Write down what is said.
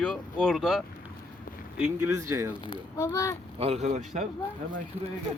Orada İngilizce yazıyor. Baba. Arkadaşlar, hemen şuraya gel.